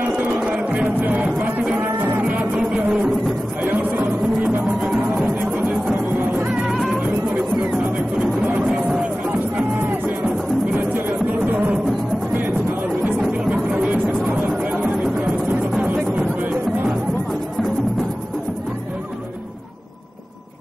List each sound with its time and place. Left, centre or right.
0.5 s music: centre
3.6 s music: right
6.3 s music: right
6.7 s music: centre
8.2 s music: centre
9.6 s music: centre
13.0 s music: centre